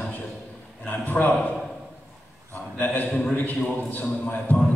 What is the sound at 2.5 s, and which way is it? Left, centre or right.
Speech, left.